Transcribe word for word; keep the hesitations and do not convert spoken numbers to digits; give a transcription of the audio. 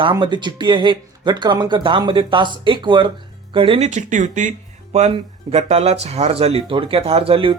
दहा मध्ये चिठ्ठी आहे. गट क्रमांक दहा मध्ये तास एक वर कडेने चिठ्ठी होती, पण गटालाच हार झाली, थोडक्यात हार झाली होती.